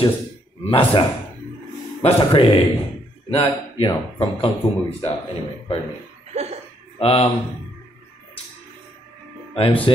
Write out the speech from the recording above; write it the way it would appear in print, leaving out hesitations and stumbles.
Just Master. Master Craig. Not, you know, from Kung Fu movie style. Anyway, pardon me. I'm saying.